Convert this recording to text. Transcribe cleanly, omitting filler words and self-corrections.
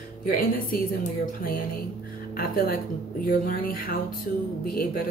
You're in a season where you're planning. I feel like you're learning how to be a better